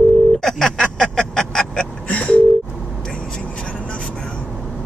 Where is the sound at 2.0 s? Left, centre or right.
Left.